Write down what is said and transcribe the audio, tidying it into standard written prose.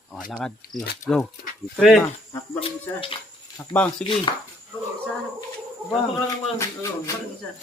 Oh, lakad. Sige, go. Tre. Hakbang isa. Hakbang, sige. Hakbang. Hakbang. Isa.